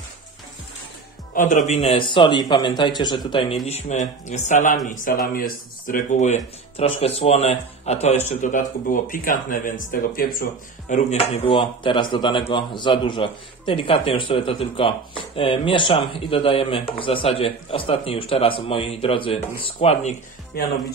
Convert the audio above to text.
Odrobinę soli. Pamiętajcie, że tutaj mieliśmy salami. Salami jest z reguły troszkę słone, a to jeszcze w dodatku było pikantne, więc tego pieprzu również nie było teraz dodanego za dużo. Delikatnie już sobie to tylko mieszam i dodajemy w zasadzie ostatni już teraz, moi drodzy, składnik, mianowicie